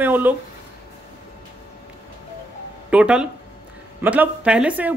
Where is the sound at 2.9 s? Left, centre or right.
Centre.